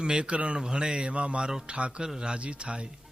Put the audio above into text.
મેકરણ ભણે એમાં મારો ઠાકર રાજી થાય.